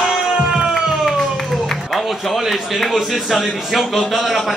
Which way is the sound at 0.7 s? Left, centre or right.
Centre.